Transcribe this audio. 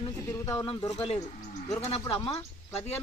నుంచి తిరుగుతూ ఉన్నాం, దొరకలేదు. దొరకనప్పుడు అమ్మ 15.